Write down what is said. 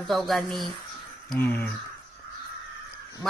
चौघांनी.